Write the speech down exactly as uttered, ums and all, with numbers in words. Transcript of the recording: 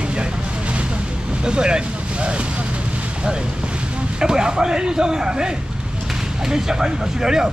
来，要过来，来，来，哎，袂下班的你创啥？还没下班你就去了了。